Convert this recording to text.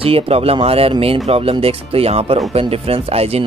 ये प्रॉब्लम आ रहा है और मेन प्रॉब्लम देख सकते हो यहाँ पर open reference IG।